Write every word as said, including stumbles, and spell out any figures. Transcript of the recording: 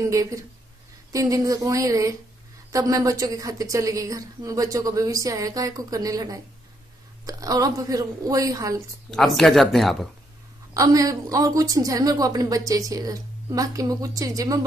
गए, फिर तीन दिन तक वहीं रहे। तब मैं बच्चों की खातिर चली गई घर। बच्चों का भविष्य है, काय को करने लड़ाई। तो और अब फिर वही हाल। अब क्या चाहते हैं आप? अब मैं और कुछ नहीं चाहिए मेरे को, अपने बच्चे चाहिए सर, बाकी मैं कुछ नहीं चाहिए। मैं।